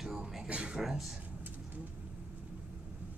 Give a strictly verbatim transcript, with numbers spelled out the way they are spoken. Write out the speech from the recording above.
To make a difference.